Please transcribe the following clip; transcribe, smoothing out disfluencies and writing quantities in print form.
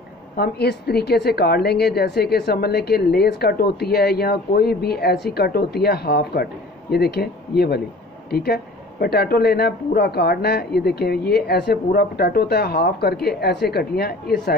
हम इस तरीके से काट लेंगे जैसे कि समझ लें कि लेस कट होती है या कोई भी ऐसी कट होती है, हाफ कट। ये देखें ये वाली, ठीक है। पोटैटो लेना है, पूरा काटना है। ये देखें ये ऐसे पूरा पोटैटो होता है, हाफ करके ऐसे कट लिया इस साइड।